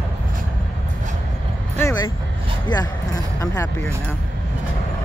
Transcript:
Anyway, yeah, I'm happier now.